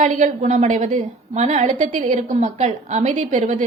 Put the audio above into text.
நோயாளிகள் குணமடைவது, மன அழுத்தத்தில் இருக்கும் மக்கள் அமைதி பெறுவது.